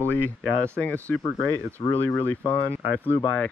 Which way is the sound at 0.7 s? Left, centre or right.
Left.